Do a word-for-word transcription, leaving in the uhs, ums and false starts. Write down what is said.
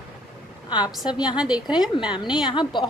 आप सब यहाँ देख रहे हैं, मैम ने यहाँ बहुत।